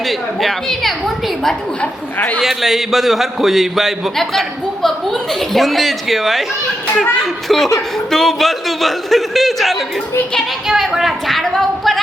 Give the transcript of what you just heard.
બુંદી ને ગુંદી બધું હરખું. હા, એટલે એ બધું હરખું જ ઈ ભાઈ. નકર બુંદી. બુંદી જ કહેવાય. તું તું બોલ, તું બોલ, ચાલુ કે. બુંદી કેને કહેવાય? ઓલા ઝાડવા ઉપર.